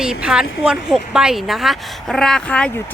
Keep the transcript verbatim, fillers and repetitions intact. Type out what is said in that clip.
สี่พานพวน หก ใบนะคะ ราคาอยู่